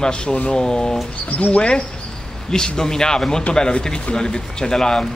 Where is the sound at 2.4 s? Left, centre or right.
Centre.